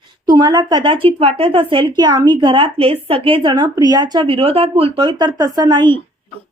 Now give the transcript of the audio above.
तुम्हाला कदाचित वाटत असेल की आम्ही घरातले सगळेजण प्रियाच्या विरोधात बोलतोय, तर तसं नाही.